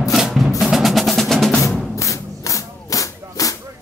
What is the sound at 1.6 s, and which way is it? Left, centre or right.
Music, left.